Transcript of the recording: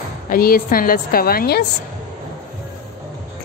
Allí están las cabañas.